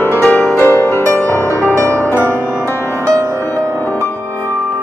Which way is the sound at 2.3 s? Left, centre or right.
Right.